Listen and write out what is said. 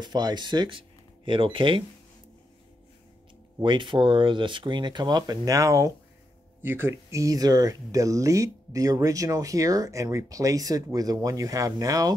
5, 6. Hit OK. Wait for the screen to come up, and now you could either delete the original here and replace it with the one you have now.